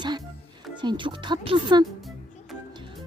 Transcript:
Sen çok tatlısın.